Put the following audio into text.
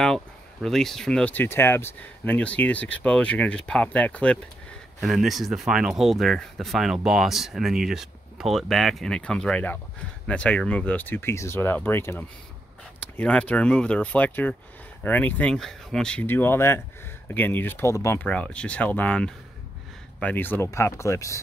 Out, releases from those two tabs, and then you'll see this exposed. You're going to just pop that clip, and then this is the final holder, the final boss, and then you just pull it back and it comes right out. And that's how you remove those two pieces without breaking them. You don't have to remove the reflector or anything. Once you do all that, again, you just pull the bumper out. It's just held on by these little pop clips.